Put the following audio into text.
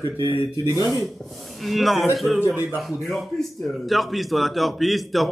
Que t'es déglingué. Non, C'est ça que je veux dire, des barcodes. T'es hors piste. T'es hors piste, voilà, t'es hors piste, t'es hors.